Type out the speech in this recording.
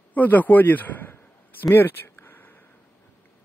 Вот заходит смерть.